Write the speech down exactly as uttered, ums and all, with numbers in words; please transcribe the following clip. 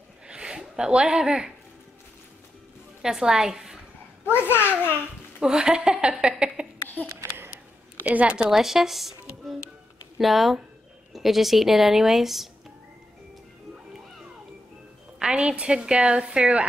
But whatever. That's life. Whatever. Whatever. Is that delicious? Mm-hmm. No? You're just eating it anyways? I need to go through.